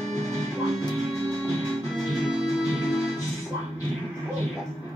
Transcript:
(no speech)